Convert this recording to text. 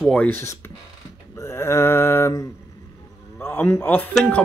Wise, I think I